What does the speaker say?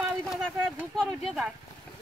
ধূপর উঠে যায়।